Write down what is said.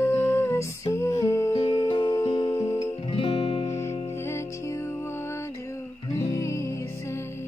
see that you are the reason?